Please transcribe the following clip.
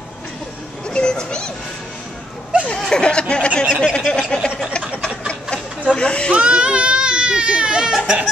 Look at his feet.